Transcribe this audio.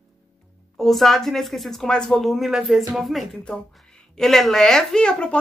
Ousados e inesquecidos com mais volume, leveza e movimento. Então, ele é leve e a proposta.